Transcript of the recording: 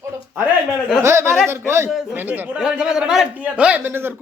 আরে ম্যানেজার। এই ম্যানেজার কই? ম্যানেজার। মারেন। এই ম্যানেজার।